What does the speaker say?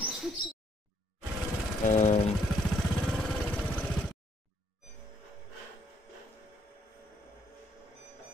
Um.